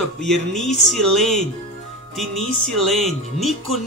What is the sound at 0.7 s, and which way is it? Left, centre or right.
Music, centre.